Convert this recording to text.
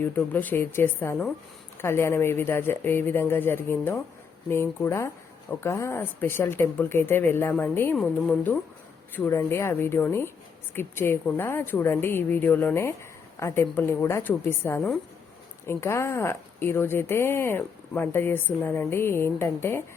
యూట్యూబ్లో షేర్ చేస్తాను కళ్యాణం ఏ విధంగా జరిగిందో. మేము కూడా ఒక స్పెషల్ టెంపుల్కి అయితే వెళ్ళామండి. ముందు ముందు చూడండి, ఆ వీడియోని స్కిప్ చేయకుండా చూడండి. ఈ వీడియోలోనే ఆ టెంపుల్ని కూడా చూపిస్తాను. ఇంకా ఈరోజైతే వంట చేస్తున్నానండి. ఏంటంటే